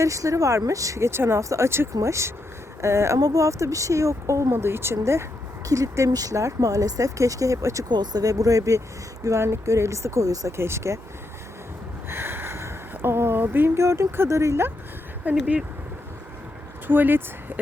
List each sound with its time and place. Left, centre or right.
0.0 s speech: right
1.4 s speech: right
3.2 s speech: right
4.5 s speech: right
5.6 s speech: right
9.2 s speech: right
10.6 s speech: right
12.0 s a sound: right
12.9 s speech: right
13.7 s speech: right
15.3 s speech: right
16.8 s speech: right